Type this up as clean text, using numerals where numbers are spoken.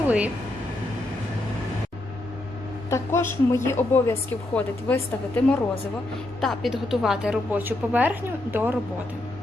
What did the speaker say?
Також в мої обов'язки входить виставити морозиво та підготувати робочу поверхню до роботи.